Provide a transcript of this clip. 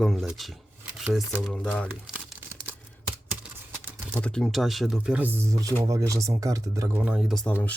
Leci. Wszyscy oglądali. Po takim czasie dopiero zwróciłem uwagę, że są karty Dragona i dostałem.